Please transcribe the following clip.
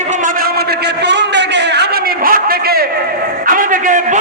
ভাবে আমাদেরকে তরুণদেরকে আগামী ভোট থেকে আমাদেরকে।